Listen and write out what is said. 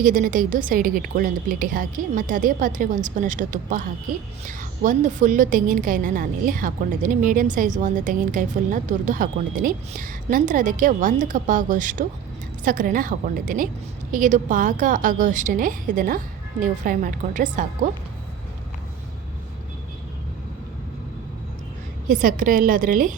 ಈಗ ಇದನ್ನು ತೆಗೆದು ಸೈಡಿಗೆ ಇಟ್ಕೊಳ್ಳಿ, ಒಂದು ಪ್ಲೇಟಿಗೆ ಹಾಕಿ. ಮತ್ತು ಅದೇ ಪಾತ್ರೆಗೆ ಒಂದು ಸ್ಪೂನಷ್ಟು ತುಪ್ಪ ಹಾಕಿ ಒಂದು ಫುಲ್ಲು ತೆಂಗಿನಕಾಯಿನ ನಾನಿಲ್ಲಿ ಹಾಕ್ಕೊಂಡಿದ್ದೀನಿ. ಮೀಡಿಯಮ್ ಸೈಜ್ ಒಂದು ತೆಂಗಿನಕಾಯಿ ಫುಲ್ನ ತುರಿದು ಹಾಕ್ಕೊಂಡಿದ್ದೀನಿ. ನಂತರ ಅದಕ್ಕೆ 1 ಕಪ್ ಆಗೋಷ್ಟು ಸಕ್ಕರೆನ ಹಾಕ್ಕೊಂಡಿದ್ದೀನಿ. ಈಗ ಇದು ಪಾಕ ಆಗೋಷ್ಟೇ ಇದನ್ನು ನೀವು ಫ್ರೈ ಮಾಡಿಕೊಂಡ್ರೆ ಸಾಕು. ಈ ಸಕ್ಕರೆ ಎಲ್ಲ ಅದರಲ್ಲಿ.